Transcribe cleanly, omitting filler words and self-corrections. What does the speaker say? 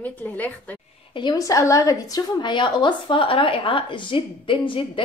مثل هلا يخطي. اليوم ان شاء الله غادي تشوفوا معايا وصفه رائعة جدا جدا.